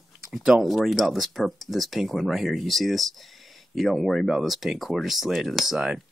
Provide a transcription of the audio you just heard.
Don't worry about this pink one right here. You see this? You don't worry about this pink core. Just lay it to the side.